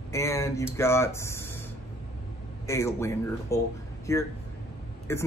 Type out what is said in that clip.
And you've got a lanyard hole here. It's